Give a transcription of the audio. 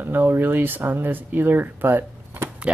No release on this either, but yeah.